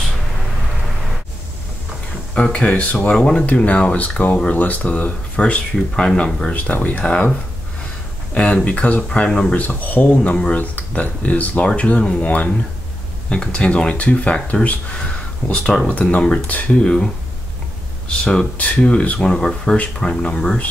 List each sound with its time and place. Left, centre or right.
2.3 s speech: left
3.1 s speech: centre
5.4 s speech: centre
8.4 s speech: left
9.6 s speech: left
10.0 s speech: left
16.7 s speech: centre